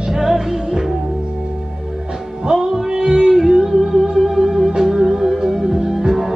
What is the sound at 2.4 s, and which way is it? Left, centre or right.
Music, right.